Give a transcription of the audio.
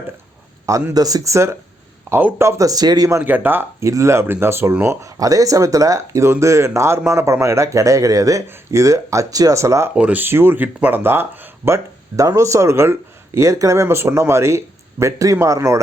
அந்த sixer out of the ஸ்டேடியமான்னு கேட்டால் இல்லை அப்படின்னு தான் சொல்லணும். அதே சமயத்தில் இது வந்து நார்மலான படமாக கேட்டால் கிடையவே கிடையாது. இது அச்சு அசலாக ஒரு ஷியூர் ஹிட் படம் தான். பட் தனுஷ் அவர்கள் ஏற்கனவே நம்ம சொன்ன மாதிரி வெற்றிமாறனோட.